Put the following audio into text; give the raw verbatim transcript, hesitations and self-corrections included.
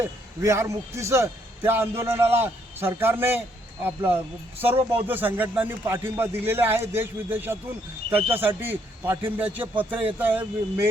विहार मुक्तीचं, त्या आंदोलनाला सरकारने, आपला सर्व बौद्ध संघटनांनी पाठिंबा दिलेला आहे. देश विदेशातून त्याच्यासाठी पाठिंब्याचे पत्र येत आहे. मे.